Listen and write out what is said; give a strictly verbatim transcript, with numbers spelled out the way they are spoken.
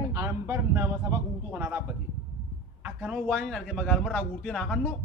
An bar nama saba guutuu kanaa dhaabbate. Akkanuma waan hin arge magaalumarraa guurtee naa kannu.